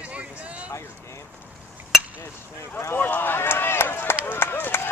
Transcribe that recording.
This entire game. Pitch, swing, ground ball.